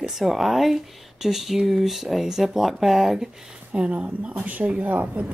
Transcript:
So I just use a Ziploc bag, and I'll show you how I put